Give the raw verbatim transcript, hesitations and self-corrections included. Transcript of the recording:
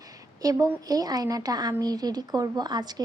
এবং এই আয়নাটা আমি রেডি করব আজকে।